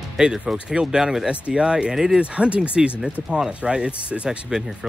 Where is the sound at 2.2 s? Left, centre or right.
Right.